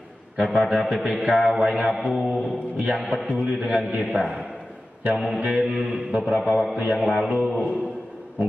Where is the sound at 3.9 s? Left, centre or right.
Centre.